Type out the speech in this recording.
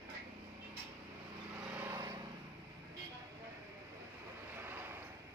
(no speech)